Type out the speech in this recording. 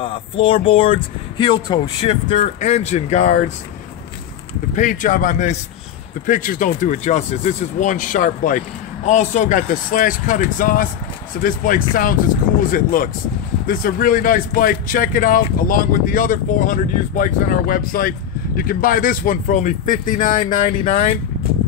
Floorboards, heel toe shifter, engine guards. The paint job on this, the pictures don't do it justice. This is one sharp bike. Also got the slash cut exhaust, so this bike sounds as cool as it looks. This is a really nice bike. Check it out along with the other 400 used bikes on our website. You can buy this one for only $59.99.